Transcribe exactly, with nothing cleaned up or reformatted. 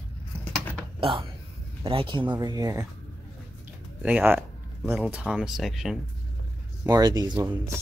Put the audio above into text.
Um, but I came over here. They got little Thomas section. More of these ones.